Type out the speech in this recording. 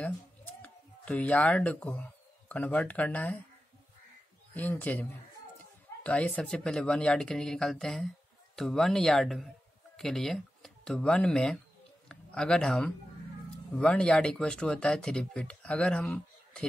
तो यार्ड को कन्वर्ट करना है इंचेज में। तो आइए सबसे पहले 1 यार्ड के लिए निकालते हैं। तो 1 यार्ड के लिए तो 1 में अगर हम 1 yard equals to होता है 3 फीट, अगर हम 3।